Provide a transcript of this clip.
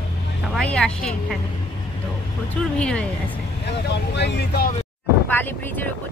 সবাই আসে এখানে, তো প্রচুর ভিড় হয়ে গেছে। বালি ব্রিজের উপর।